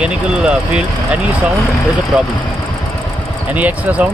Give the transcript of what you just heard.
Mechanical field, any sound is a problem. Any extra sound.